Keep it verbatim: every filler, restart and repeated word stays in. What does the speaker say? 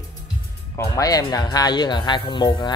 Còn mấy em ngàn hai với ngàn hai không một, ngàn.